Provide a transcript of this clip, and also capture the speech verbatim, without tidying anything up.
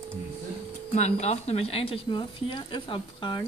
Man braucht nämlich eigentlich nur vier if-Abfragen.